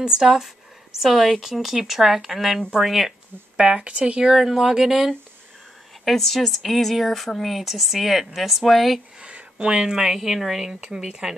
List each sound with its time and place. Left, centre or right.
0.0 s speech: centre
3.5 s speech: centre
6.0 s speech: centre
9.2 s a sound: right
9.9 s speech: centre